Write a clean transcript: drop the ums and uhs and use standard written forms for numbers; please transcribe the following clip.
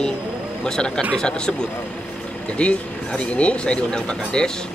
Masyarakat desa tersebut. Jadi hari ini saya diundang Pak Kades.